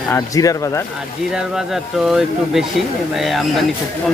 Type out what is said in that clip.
আর জিরার বাজার? আর জিরার বাজার তো একটু বেশি, আমদানি খুব কম।